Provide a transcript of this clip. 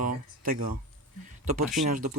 Tego. To podpinasz do.